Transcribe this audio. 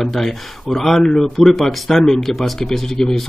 बनता है और ऑल पूरे पाकिस्तान में इनके पास कैपेसिटी के।